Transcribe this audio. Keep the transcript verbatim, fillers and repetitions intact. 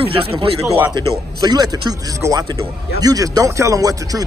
Just completely go out the door. So you let the truth just go out the door. Yep. You just don't tell them what the truth.